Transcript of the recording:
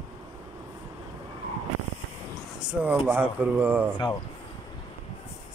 Sağ ol, Allah'a kurban. Sağ ol.